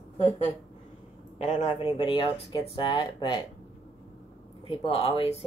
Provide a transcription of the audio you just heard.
I don't know if anybody else gets that, but people always